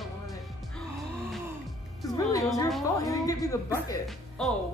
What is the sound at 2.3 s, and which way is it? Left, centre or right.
A woman's voice, centre.